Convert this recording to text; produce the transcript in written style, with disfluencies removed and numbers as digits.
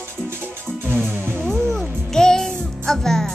Ooh, game over.